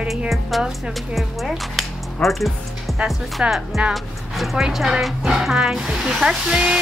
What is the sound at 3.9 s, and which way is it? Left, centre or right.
Speech, centre.